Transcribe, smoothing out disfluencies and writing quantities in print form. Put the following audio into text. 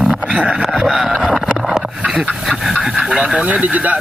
Ulang tahunnya dijeda.